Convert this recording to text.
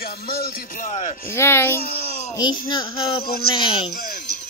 Multiplier. Zane, he's not horrible man.